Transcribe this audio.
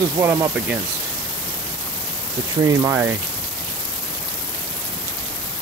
Is what I'm up against between my